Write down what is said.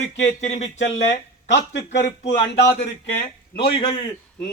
ஊருக்கே திரும்பிச் செல்ல, காத்து கருப்பு அண்டாதிருக்க, நோய்கள்.